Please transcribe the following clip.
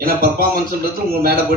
ஏன்னா பர்ஃபார்மன்ஸ்ன்றது உங்கள் மேலே.